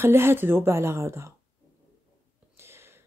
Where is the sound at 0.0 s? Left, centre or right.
Right.